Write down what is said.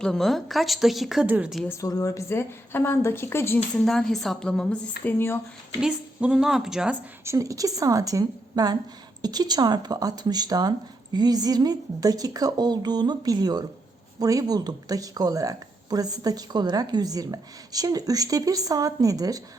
Toplamı kaç dakikadır diye soruyor bize. Hemen dakika cinsinden hesaplamamız isteniyor. Biz bunu ne yapacağız? Şimdi 2 saatin ben 2 çarpı 60'tan 120 dakika olduğunu biliyorum. Burayı buldum dakika olarak. Burası dakika olarak 120. Şimdi 3'te 1 saat nedir?